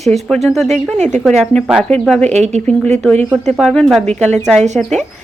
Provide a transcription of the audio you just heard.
শেষ পর্যন্ত দেখবেন, এতে করে আপনি পারফেক্টভাবে এই টিফিনগুলি তৈরি করতে পারবেন বা বিকালে চায়ের সাথে।